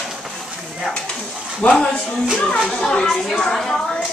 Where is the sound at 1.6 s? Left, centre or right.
Left.